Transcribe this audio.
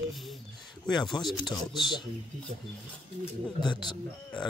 We have hospitals that